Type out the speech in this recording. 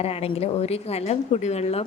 ആണെങ്കിൽ ഒരു കലം കുടിവെള്ളം.